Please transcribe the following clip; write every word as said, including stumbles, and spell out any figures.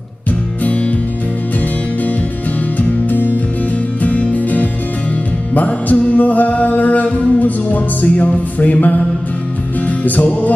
Martin O'Halloran was once a young free man. His whole